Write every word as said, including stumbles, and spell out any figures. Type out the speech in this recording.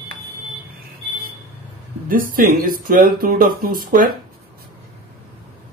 This thing is twelfth root of two square.